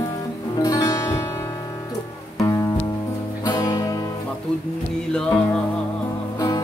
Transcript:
Matud nila.